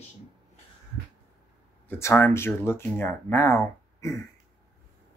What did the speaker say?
The times you're looking at now.